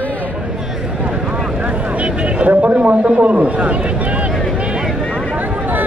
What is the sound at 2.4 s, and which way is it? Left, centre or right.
A man's voice, right.